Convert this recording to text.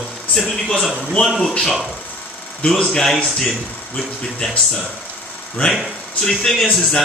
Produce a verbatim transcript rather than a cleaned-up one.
Simply because of one workshop those guys did with, with Dexter, right? So the thing is, is that